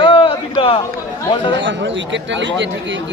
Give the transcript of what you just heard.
উইকেটটা লিখে ঠিকই।